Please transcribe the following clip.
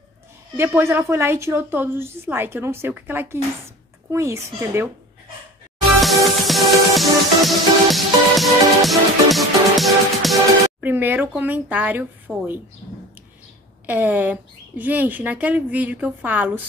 Depois ela foi lá e tirou todos os dislikes. Eu não sei o que ela quis com isso, entendeu? Primeiro comentário foi: gente, naquele vídeo que eu falo